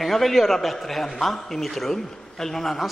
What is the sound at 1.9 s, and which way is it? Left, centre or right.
Speech, centre.